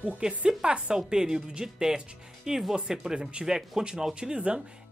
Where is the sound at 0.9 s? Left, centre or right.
Centre.